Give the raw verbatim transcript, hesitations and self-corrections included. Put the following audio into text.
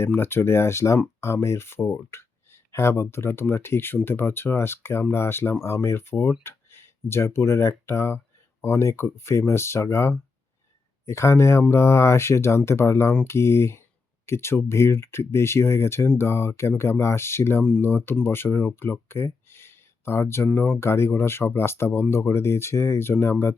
আমরা চলে আসলাম আমের ফোর্ট। হ্যাঁ বন্ধুরা, তোমরা ঠিক শুনতে পাচ্ছ, আজকে আমরা আসলাম আমের ফোর্ট, জয়পুরের একটা অনেক ফেমাস জায়গা। এখানে আমরা এসে জানতে পারলাম কি কিছু ভিড় বেশি হয়ে গেছে, কেন কি আমরা আসছিলাম নতুন বছরের উপলক্ষে, তার জন্য গাড়ি ঘোড়া সব রাস্তা বন্ধ করে দিয়েছে। এই জন্য আমরা।